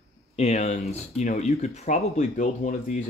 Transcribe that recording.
And, you know, you could probably build one of these.